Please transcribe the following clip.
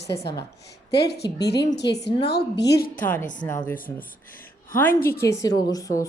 Sana der ki birim kesirini al, bir tanesini alıyorsunuz. Hangi kesir olursa olsun.